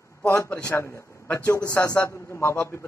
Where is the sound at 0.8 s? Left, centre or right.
Left.